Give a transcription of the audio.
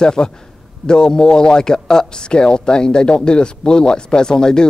Except for do more like an upscale thing. They don't do this blue light special, and they do